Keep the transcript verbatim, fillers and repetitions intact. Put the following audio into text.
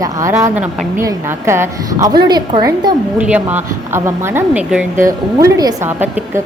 ஆராதனை பண்ணினாக்க அவளுடைய குழந்தை மூலியமாக அவ மனம் நெகிழ்ந்து உங்களுடைய சாபத்துக்கு.